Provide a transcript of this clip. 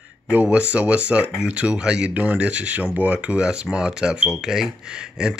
Yo, what's up, YouTube? How you doing? This is your boy Cool Small Tap 4K. And